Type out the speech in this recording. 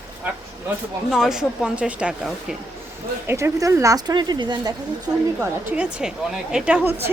950। 950 টাকা, ওকে। এটার ভিতর লাস্ট ওয়ান একটা ডিজাইন দেখা যাচ্ছে চুন্নি করা, ঠিক আছে? এটা হচ্ছে।